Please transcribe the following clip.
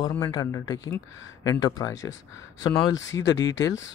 Government undertaking enterprises. So now we'll see the details.